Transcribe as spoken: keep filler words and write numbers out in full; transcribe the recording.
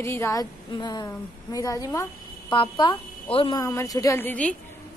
मेरी राज मेरी दादी माँ, पापा और हमारी छोटी वाली दीदी।